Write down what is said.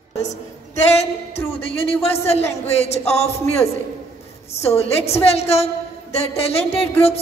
Then through the universal language of music. So let's welcome the talented groups.